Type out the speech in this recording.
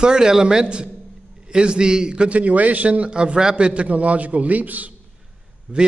Third element is the continuation of rapid technological leaps.